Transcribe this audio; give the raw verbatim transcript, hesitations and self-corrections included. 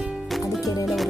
அதுக்கு இடையில ஒரு